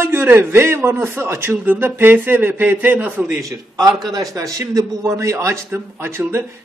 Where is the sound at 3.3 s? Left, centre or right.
Right.